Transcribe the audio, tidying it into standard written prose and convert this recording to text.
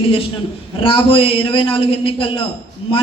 తెలియజేస్తున్నాను. రాబోయే 24 ఎన్నికల్లో మన